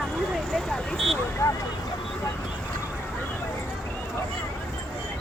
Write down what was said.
એટલે ચાલીશું.